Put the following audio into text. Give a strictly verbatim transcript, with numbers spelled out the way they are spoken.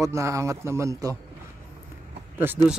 Naangat naman to. Tapos dun sa